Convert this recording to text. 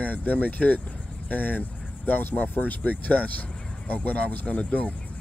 Pandemic hit, and that was my first big test of what I was going to do.